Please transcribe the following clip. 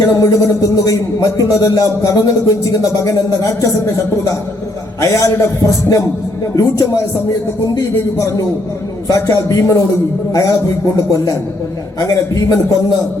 മുഴുവനും തിന്നുകയും മറ്റുള്ളതെല്ലാം കടന്നെടുക്കുകയും ചെയ്യുന്ന ഭഗൻ എന്ന രാക്ഷസന്റെ ശത്രുത, അയാളുടെ പ്രശ്നം രൂക്ഷമായ സമയത്ത് കുന്തി ദേവി പറഞ്ഞു സാക്ഷാൽ ഭീമനോട് അയാളെ പോയിക്കൊണ്ട് കൊല്ലാൻ. അങ്ങനെ ഭീമൻ കൊന്ന.